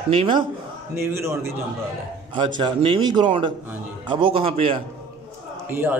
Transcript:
नीवा? Navy ground की jump है। अच्छा, नेवी ग्राउंड। हाँ जी। अब वो कहाँ पे है? ये।